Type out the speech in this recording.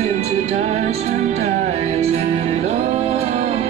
Into dust and die, and it all.